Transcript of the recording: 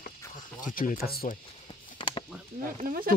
Chú chú để ta xoay.